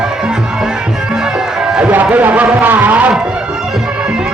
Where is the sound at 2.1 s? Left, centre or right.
Right.